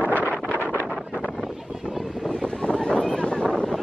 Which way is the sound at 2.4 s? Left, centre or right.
Left.